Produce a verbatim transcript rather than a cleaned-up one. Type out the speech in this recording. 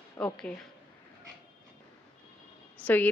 Okay, so ಈ.